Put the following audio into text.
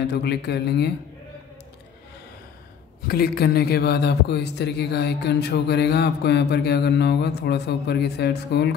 तो क्लिक कर लेंगे। क्लिक करने के बाद आपको इस तरीके का आइकन शो करेगा। आपको यहाँ पर क्या करना होगा, थोड़ा सा ऊपर की साइड स्क्रॉल।